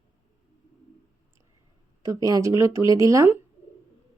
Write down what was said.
তো পেঁয়াজগুলো তুলে দিলাম।